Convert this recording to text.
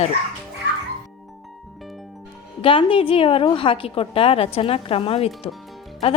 ಗಾಂಧೀಜಿಯವರು ಹಾಕಿಕೊಟ್ಟ ರಚನಾ ಕ್ರಮವಿತ್ತು.